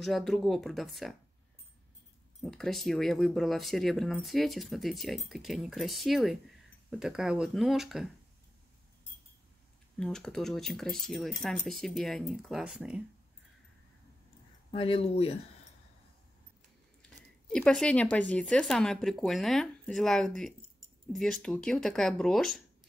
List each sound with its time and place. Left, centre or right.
0.0 s speech: centre
2.4 s speech: centre
9.9 s speech: centre
14.7 s speech: left
17.5 s speech: centre